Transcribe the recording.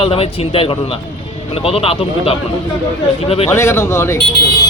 ধামের ছিনতাইয়ের ঘটনা, মানে কতটা আতঙ্কিত আপনারা, কিভাবে? অনেক আতঙ্ক, অনেক।